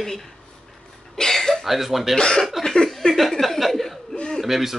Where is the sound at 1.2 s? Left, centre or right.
Centre.